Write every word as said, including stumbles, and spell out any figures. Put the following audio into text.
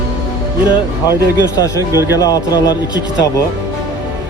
Yine Hayriye Göztaş'ın Gölgeli Hatıralar iki kitabı.